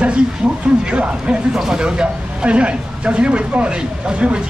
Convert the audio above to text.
这是注意了啊，咩？这大大条条，哎呀，小心你袂包你，小心你袂。